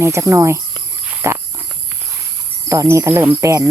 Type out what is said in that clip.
แหน่จักหน่อย กะ ตอนนี้ก็เริ่มแปน